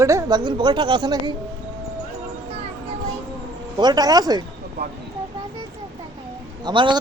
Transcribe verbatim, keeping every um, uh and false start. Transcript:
পকেটে দেখদিন পকেটে টাকা আছে নাকি? পকেটে টাকা আছে? আমার কাছে।